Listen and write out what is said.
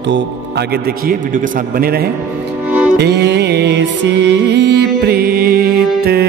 तो आगे देखिए, वीडियो के साथ बने रहें। ऐसी प्रीत।